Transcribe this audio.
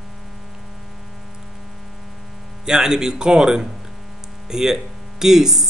يعني بيقارن هي case.